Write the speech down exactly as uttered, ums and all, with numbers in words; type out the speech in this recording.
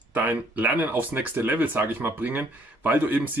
dein Lernen aufs nächste Level, sage ich mal, bringen, weil du eben siehst,